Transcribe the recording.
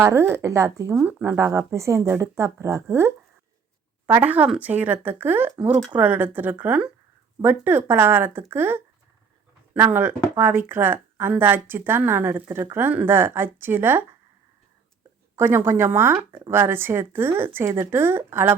எல்லாத்தையும் நன்றாக பிசைந்து எடுத்த பிறகு படகம் செய்கிறதுக்கு முறுக்குரல் எடுத்திருக்கிறேன். வெட்டு பலகாரத்துக்கு நாங்கள் பாவிக்கிற அந்த அச்சு தான் நான் எடுத்திருக்கிறேன். இந்த அச்சில் கொஞ்சம் கொஞ்சமாக வர சேர்த்து செய்துட்டு அளவு.